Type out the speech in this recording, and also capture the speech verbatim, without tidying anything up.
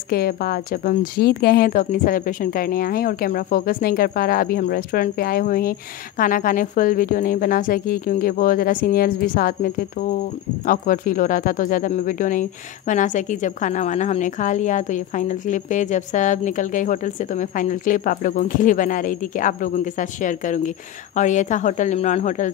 इसके बाद जब हम जीत गए हैं तो अपनी सेलिब्रेशन करने आए हैं और कैमरा फोकस नहीं कर पा रहा। अभी हम रेस्टोरेंट पे आए हुए हैं खाना खाने। फुल वीडियो नहीं बना सकी क्योंकि बहुत ज़्यादा सीनियर्स भी साथ में थे तो ऑकवर्ड फील हो रहा था, तो ज़्यादा मैं वीडियो नहीं बना सकी। जब खाना वाना हमने खा लिया तो ये फाइनल क्लिप है। जब सब निकल गए होटल से तो मैं फाइनल क्लिप आप लोगों के लिए बना रही थी कि आप लोगों के साथ शेयर करूँगी। और ये था होटल इमरान होटल।